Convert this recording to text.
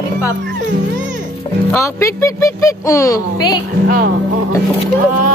Lollipop. Oh, pick, pick, pick, pick. Pick. Oh.